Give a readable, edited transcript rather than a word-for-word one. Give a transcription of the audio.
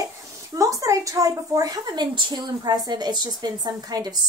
Most that I've tried before haven't been too impressive. It's just been some kind of